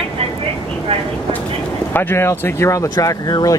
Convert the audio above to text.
Hi Janelle, I'll take you around the tractor here really